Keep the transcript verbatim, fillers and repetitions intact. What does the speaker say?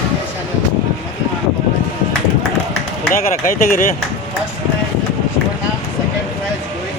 ಜಯಶಾಲಿ ಮೊದಲು ನಾನು. ಸುಧಾಕರ, ಕೈ ತೆಗೀರಿ. First prize Shivanna, second prize Govind.